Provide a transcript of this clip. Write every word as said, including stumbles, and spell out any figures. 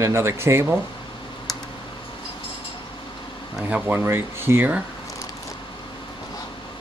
Another cable. I have one right here.